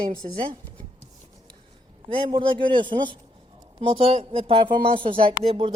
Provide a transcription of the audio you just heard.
Size. Ve burada görüyorsunuz motor ve performans özellikleri burada.